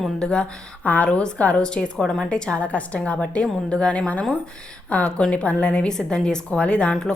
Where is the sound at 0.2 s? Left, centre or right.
Centre.